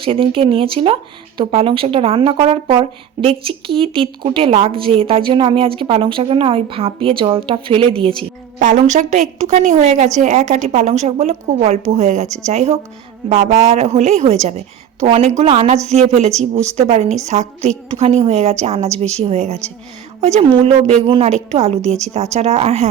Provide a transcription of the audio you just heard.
সেদিনকে নিয়েছিল। তো পালং শাকটা রান্না করার পর দেখছি কি তিতকুটে লাগছে, তাই জন্য আমি আজকে পালং শাকটা না ওই ভাপিয়ে জলটা ফেলে দিয়েছি। পালং শাকটা একটুখানি হয়ে গেছে, এক আটি পালং শাক বলে খুব অল্প হয়ে গেছে। যাই হোক, বাবার হলেই হয়ে যাবে। তো অনেকগুলো আনাজ দিয়ে ফেলেছি, বুঝতে পারিনি, শাক তো একটুখানি হয়ে গেছে, আনাজ বেশি হয়ে গেছে। ওই যে মূলো, বেগুন আর একটু আলু দিয়েছি। তাছাড়া আর হ্যাঁ।